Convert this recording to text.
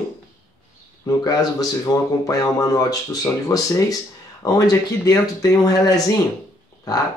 No caso, vocês vão acompanhar o manual de instrução de vocês, onde aqui dentro tem um relézinho, tá?